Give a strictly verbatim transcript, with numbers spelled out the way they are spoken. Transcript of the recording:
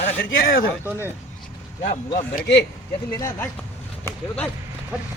મારા ઘરે ક્યાં આવ્યો છે? આવતો ને. લા, મુવા મરકે ત્યાંથી લેના નાખ. ફેરો નાખ.